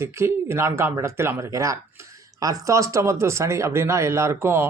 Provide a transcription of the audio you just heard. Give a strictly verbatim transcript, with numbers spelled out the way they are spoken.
நான்காம் இடத்தில் அமர்கிறார். அர்த்தாஷ்டமத்து சனி அப்படின்னா எல்லாருக்கும்.